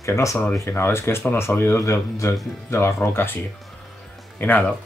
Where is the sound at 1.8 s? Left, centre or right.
Left.